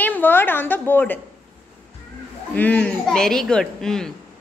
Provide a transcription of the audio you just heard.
Word on the board. Very good.